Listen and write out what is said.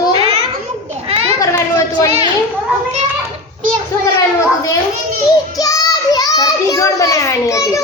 શું કરવાનું હતું અન્વી? શું કરવાનું હતું દેવ? સરખી જોડ બનાવવાની હતી.